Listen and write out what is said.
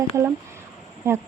দেখালাম। এক।